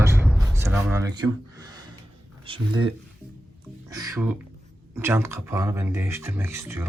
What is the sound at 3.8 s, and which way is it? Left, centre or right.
Music, centre.